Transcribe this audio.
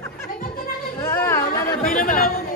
Wala na. Hindi naman ako.